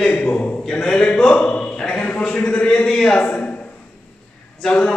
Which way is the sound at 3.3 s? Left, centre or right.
Left.